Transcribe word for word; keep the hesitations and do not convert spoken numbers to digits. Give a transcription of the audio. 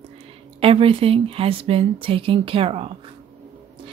Everything has been taken care of.